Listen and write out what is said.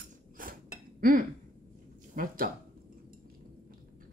맛있다.